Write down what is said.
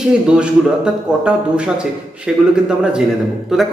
সেই দোষগুলো অর্থাৎ কটা দোষ আছে সেগুলো কিন্তু আমরা জেনে নেব। তো দেখো।